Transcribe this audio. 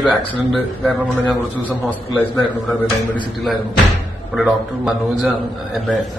Accident കാരണം കൊണ്ട് ഞാൻ കുറച്ച് ദിവസം ഹോസ്പിറ്റലൈസ്ഡ് ആയിരുന്നു. ഇവിടെ റിലൈ മെഡിസിറ്റിയിലായിരുന്നു. ഇവിടെ ഡോക്ടർ മനോജാണ് എന്നെ.